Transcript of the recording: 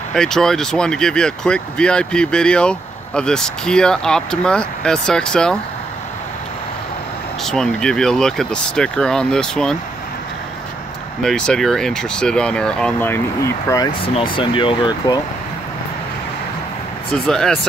Hey Troy, just wanted to give you a quick VIP video of this Kia Optima SXL. Just wanted to give you a look at the sticker on this one. I know you said you were interested on our online e-price, and I'll send you over a quote. This is the